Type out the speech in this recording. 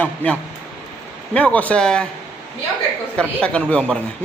Meow meow கோசை. கரெக்டாக கண்டுபிடிவான் பாருங்க.